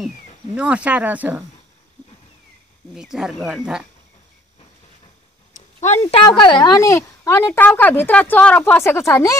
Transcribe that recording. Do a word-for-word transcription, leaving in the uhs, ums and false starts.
नसा रहेछ विचार गर्दा। अनि टाउका अनि अनि टाउकाभित्र चरो पसेको छ नि।